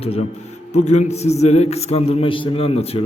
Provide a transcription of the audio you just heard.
Hocam. Bugün sizlere kıskandırma işlemini anlatıyorum.